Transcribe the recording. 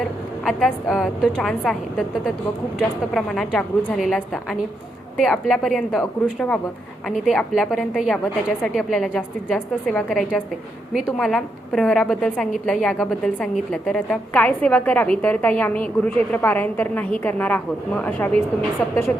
आता तो चान्स आहे. दत्ततत्व खूप जास्त प्रमाणात जागृत झालेलं असतं आणि ते आपल्यापर्यंत आकृष्ट व्हावं आणि ते आपल्यापर्यंत यावं त्याच्यासाठी आपल्याला जास्तीत जास्त सेवा करायची असते. मी तुम्हाला प्रहराबद्दल सांगितलं, यागाबद्दल सांगितलं, तर आता काय सेवा करावी? तर ताई आम्ही गुरुचरित्र पारायण तर नाही करणार आहोत. मग अशा वेळेस तुम्ही सप्तशती.